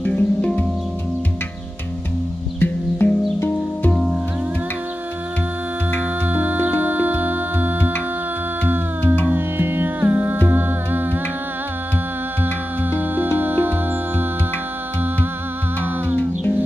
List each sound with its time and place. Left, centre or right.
0.0 s music: centre
2.6 s music: left
6.2 s music: right
9.2 s music: right
12.9 s music: right